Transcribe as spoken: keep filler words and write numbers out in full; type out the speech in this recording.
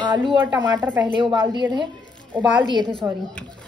आलू और टमाटर पहले उबाल दिए थे उबाल दिए थे सॉरी।